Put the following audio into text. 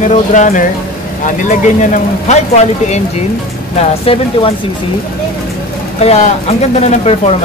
Roadrunner, nilagyan niya ng high quality engine na 71cc. Kaya ang ganda na ng performance.